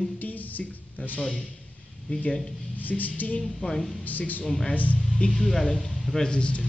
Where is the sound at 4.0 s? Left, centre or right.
Left.